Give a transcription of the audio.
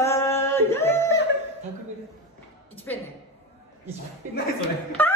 1ペンね。何それ。